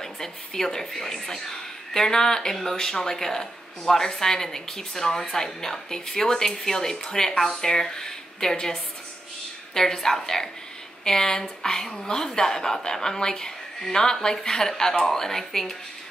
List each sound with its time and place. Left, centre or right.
0.0 s speech: centre
9.8 s speech: centre